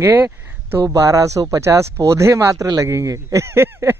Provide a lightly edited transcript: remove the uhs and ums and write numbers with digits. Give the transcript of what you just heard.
तो 1250 पौधे मात्र लगेंगे।